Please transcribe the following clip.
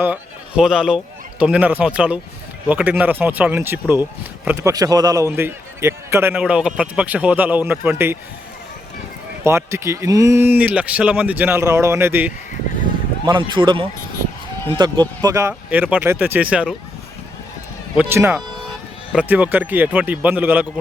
హోదాలో 9.5 సంవత్సరాలు, 1.5 సంవత్సరాల నుంచి ఇప్పుడు ప్రతిపక్ష హోదాలో ఉంది. ఎక్కడైనా కూడా ఒక ప్రతిపక్ష హోదాలో ఉన్నటువంటి పార్టీకి ఇన్ని లక్షల మంది జనాలు రావడం అనేది మనం చూడము. ఇంత గొప్పగా ఏర్పాట్లు అయితే చేశారు. వచ్చిన ప్రతి ఒక్కరికి ఎటువంటి ఇబ్బందులు కలగకుండా.